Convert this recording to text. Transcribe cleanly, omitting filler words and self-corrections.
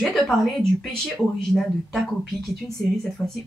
Je vais te parler du péché original de Takopi, qui est une série cette fois-ci